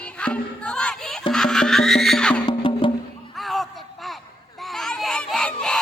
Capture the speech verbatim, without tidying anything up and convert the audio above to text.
สวัสดีค่ะ ห้าหกเจ็ดแปด แดนดิน